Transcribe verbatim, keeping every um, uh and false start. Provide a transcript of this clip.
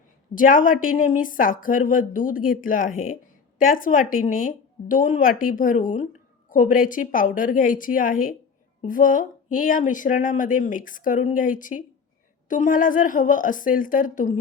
ज्या वाटीने मी साखर व दूध घेतलं आहे त्याच वाटीने दोन वाटी भरून खोबऱ्याची पावडर घ्यायची आहे व ही या मिश्रणामध्ये मिक्स करून घ्यायची. तुम्हाला जर हवं असेल तर तुम्ही.